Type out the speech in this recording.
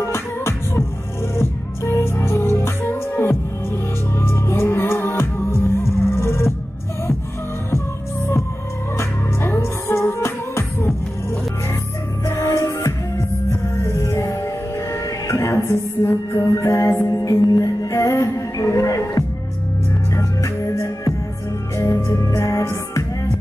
Breathe into me, you know. I'm so dizzy. Clouds of smoke are rising in the air. I feel the eyes when everybody stares.